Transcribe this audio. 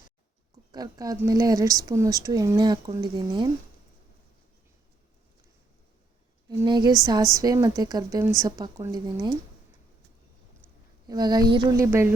Cooker ಕಾದ್ಮೇಲೆ 2 ಸ್ಪೂನಷ್ಟು ಎಣ್ಣೆ ಹಾಕ್ಕೊಂಡಿದ್ದೀನಿ. ಎಣ್ಣೆಗೆ ಸಾಸಿವೆ ಮತ್ತು ಕರ್ಬೇವಿನ ಸೊಪ್ಪು ಹಾಕ್ಕೊಂಡಿದ್ದೀನಿ. ಇವಾಗ ಈರುಳ್ಳಿ ಬೆಳ್ಳುಳ್ಳಿ.